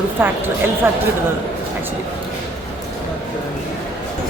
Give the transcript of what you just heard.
ഒരു factor, L factor കിട്ടുന്നത് actually.